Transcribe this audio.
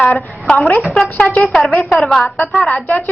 काँग्रेस पक्षाचे सर्वेसर्वा तथा राज्याचे.